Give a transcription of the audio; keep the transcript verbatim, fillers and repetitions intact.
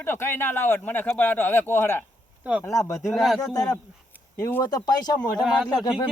તો કઈ ના લાવત, મને ખબર આ તો હવે કોહડા. તો અલા બધું લાવજો અલા, તું- તારે એવું હોય તો પૈસા મોઢા માંગતો કે.